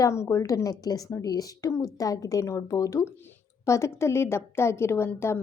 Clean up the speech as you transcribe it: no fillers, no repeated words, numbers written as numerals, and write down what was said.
Gram gold necklace ನೋಡಿ ಎಷ್ಟು ಮುದ್ದಾಗಿದೆ ನೋಡ್ಬೋದು. ಪದಕದಲ್ಲಿ ದಪ್ಪದಾಗಿರುವಂಥ.